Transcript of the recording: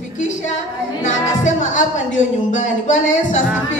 Fikisha na akasema hapa ndio nyumbani. Bwana Yesu asifiwe.